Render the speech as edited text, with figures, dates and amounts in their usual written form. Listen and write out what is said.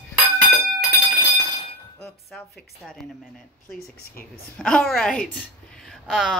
Oops, I'll fix that in a minute. Please excuse. All right.